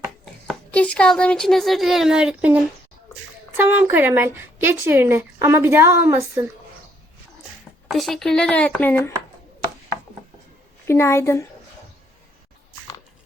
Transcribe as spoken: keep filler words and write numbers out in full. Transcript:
Geç kaldığım için özür dilerim öğretmenim. Tamam Karamel, geç yerine ama bir daha olmasın. Teşekkürler öğretmenim. Günaydın.